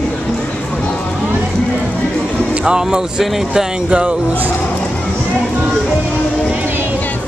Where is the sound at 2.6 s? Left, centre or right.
Centre.